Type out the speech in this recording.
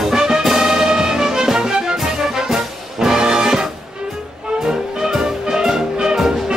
(no speech)